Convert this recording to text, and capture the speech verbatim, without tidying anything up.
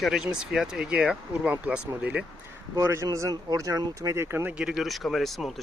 Aracımız Fiat Egea Urban Plus modeli. Bu aracımızın orijinal multimedya ekranına geri görüş kamerası montaj.